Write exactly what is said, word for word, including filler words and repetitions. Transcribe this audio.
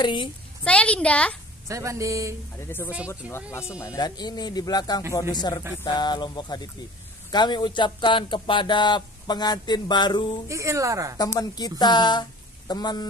Saya Linda. Saya Pandi. Ada disebut-sebut langsung mana? Dan ini di belakang produser kita Lombok H D P. Kami ucapkan kepada pengantin baru Iin Lara, teman kita, teman.